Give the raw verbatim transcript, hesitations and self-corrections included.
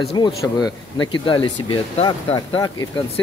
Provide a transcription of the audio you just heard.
Возьмут, чтобы накидали себе так, так, так, и в конце.